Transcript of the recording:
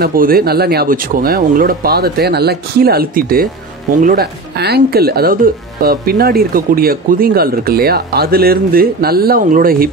போது நல்லா ஞாபகம் வச்சுக்கோங்க. உங்களோட பாதத்தை நல்லா கீழே அழுத்திட்டு உங்களோட ஆங்கிள், அதாவது பின்னாடி இருக்கக்கூடிய குதிங்கால் இருக்கு இல்லையா, அதுலேருந்து நல்லா உங்களோட ஹிப்.